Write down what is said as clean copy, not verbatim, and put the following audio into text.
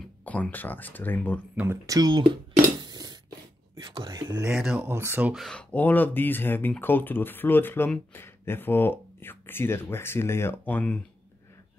Contrast rainbow number 2. We've got a ladder also. All of these have been coated with fluid film, therefore you see that waxy layer on.